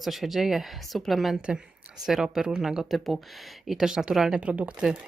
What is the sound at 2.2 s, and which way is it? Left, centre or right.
A woman's voice, centre.